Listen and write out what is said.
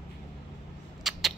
(no speech)